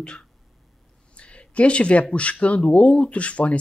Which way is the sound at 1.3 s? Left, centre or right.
Left.